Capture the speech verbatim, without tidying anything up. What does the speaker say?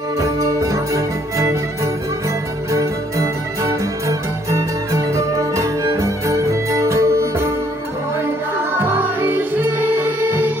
Ой, на горі.